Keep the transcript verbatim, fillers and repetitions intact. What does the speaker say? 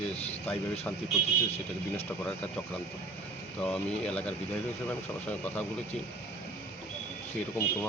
স্থায়ীভাবে শান্তি প্রতিষ্ঠিত, সেটাকে বিনষ্ট করার একটা চক্রান্ত। তো আমি এলাকার বিধায়ক হিসেবে আমি সবার সঙ্গে কথা বলেছি, সেরকম কোনো।